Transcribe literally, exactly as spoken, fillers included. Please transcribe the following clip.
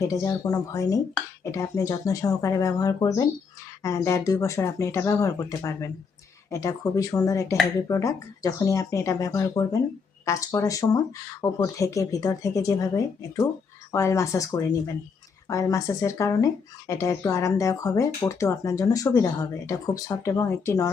ফেটে যাওয়ার কোনো ভয় নেই। এটা আপনি যত্ন সহকারে ব্যবহার করবেন, দেড় দুই বছর আপনি এটা ব্যবহার করতে পারবেন। এটা খুবই সুন্দর একটা হেভি প্রোডাক্ট। যখনই আপনি এটা ব্যবহার করবেন, কাজ করার সময় ওপর থেকে ভিতর থেকে যেভাবে একটু অয়েল মাসাজ করে নেবেন। অয়েল মাসাজের কারণে এটা একটু আরামদায়ক হবে, পরতেও আপনার জন্য সুবিধা হবে। এটা খুব সফট এবং একটি নরম।